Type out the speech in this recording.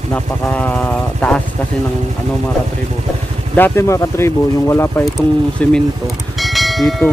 Napakataas kasi ng ano mga katribo. Dati mga katribo, yung wala pa itong semento dito.